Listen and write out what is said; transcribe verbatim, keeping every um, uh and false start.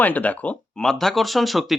Point দেখো, মাধ্যাকর্ষণ শক্তি।